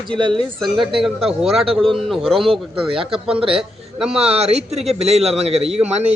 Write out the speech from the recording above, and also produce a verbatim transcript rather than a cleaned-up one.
ಜಿಲ್ಲೆಯಲ್ಲಿ ಸಂಘಟನೆಗಳಂಥ ಹೋರಾಟಗಳನ್ನು ಹೊರಹೊಮ್ಮಬೇಕಾಗ್ತದೆ. ಯಾಕಪ್ಪ ಅಂದರೆ ನಮ್ಮ ರೈತರಿಗೆ ಬೆಲೆ ಇಲ್ಲಾರ್ದಂಗಾಗಿದೆ. ಈಗ ಮೊನ್ನೆ.